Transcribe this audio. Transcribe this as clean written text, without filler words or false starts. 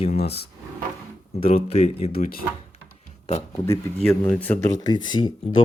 І у нас дроти йдуть. Так, куди під'єднуються дроти ці до